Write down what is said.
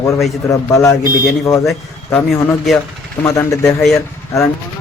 খবর পাইছি তোরা বালা আর কি বিরিয়ানি পাওয়া যায়। তো আমি হনক গিয়া তোমার তান্ডে দেখাই। আর আমি।